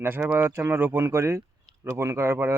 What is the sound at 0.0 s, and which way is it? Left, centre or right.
Speech, right.